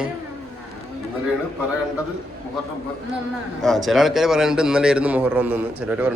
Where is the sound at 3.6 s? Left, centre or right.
Centre.